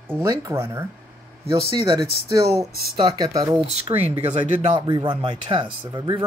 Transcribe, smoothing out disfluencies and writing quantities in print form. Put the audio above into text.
LinkRunner, you'll see that it's still stuck at that old screen because I did not rerun my test. If I rerun